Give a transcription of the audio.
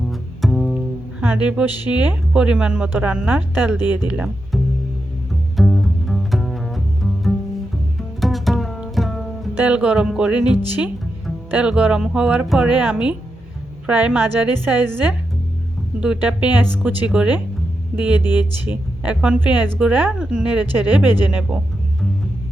হাঁড়ি বসিয়ে পরিমাণ মতো রান্নার তেল দিয়ে দিলাম। তেল গরম করে নিচ্ছি। তেল গরম হওয়ার পরে আমি প্রায় মাঝারি সাইজের দুইটা পেঁয়াজ কুচি করে দিয়ে দিয়েছি। এখন পেঁয়াজগুলো নেড়ে চেড়ে ভেজে নেব।